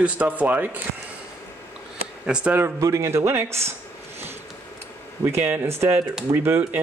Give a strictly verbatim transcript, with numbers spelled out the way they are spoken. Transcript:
Do stuff like, instead of booting into Linux, we can instead reboot